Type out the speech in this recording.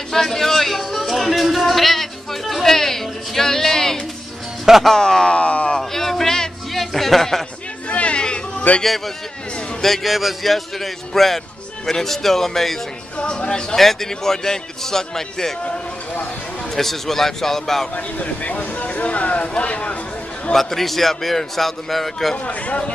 Pan de hoy. Bread for today. You're late. Your bread yesterday. This bread. They gave us yesterday's bread, and it's still amazing. Anthony Bourdain could suck my dick. This is what life's all about. Patricia beer in South America.